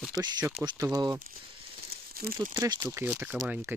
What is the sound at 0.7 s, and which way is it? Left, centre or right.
Speech, right.